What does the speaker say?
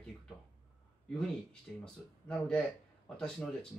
ていくというふうにしています。なので、私のですね。